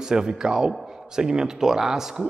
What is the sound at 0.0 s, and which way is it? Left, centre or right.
Speech, centre.